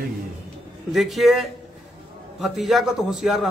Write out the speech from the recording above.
देखिए, भतीजा को तो होशियार।